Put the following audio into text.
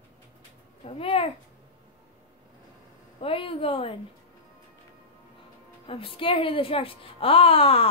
Come here. Where are you going? I'm scared of the sharks. Ah!